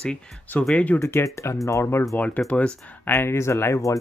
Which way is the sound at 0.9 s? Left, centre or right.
Left.